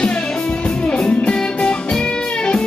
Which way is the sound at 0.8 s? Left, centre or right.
Left.